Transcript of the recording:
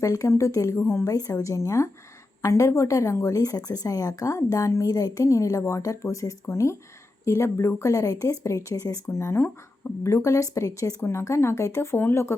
Welcome to Telugu home by Soujanya. Under water rangoli success అయ్యాక దాని మీద అయితే నేను ఇలా వాటర్ పోసేసుకొని ఇలా బ్లూ కలర్ అయితే స్ప్రెడ్ చేసేసుకున్నాను. Blue colour spread చేసుకున్నాక నాకైతే ఫోన్లో ఒక